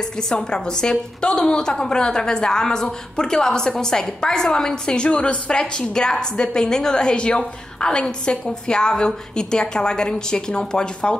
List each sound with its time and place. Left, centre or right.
0.3 s a woman's voice: centre